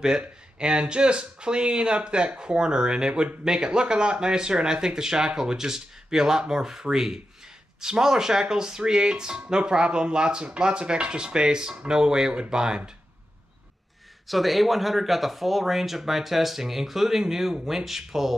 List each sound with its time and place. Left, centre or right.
0.6 s speech: right
14.2 s speech: centre